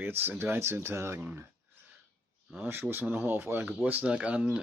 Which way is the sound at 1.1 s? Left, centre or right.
Right.